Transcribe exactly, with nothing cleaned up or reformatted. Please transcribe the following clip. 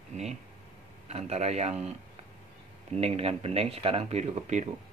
Ini antara yang bening dengan bening, sekarang biru ke biru.